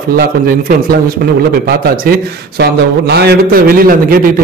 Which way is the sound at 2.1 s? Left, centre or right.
Right.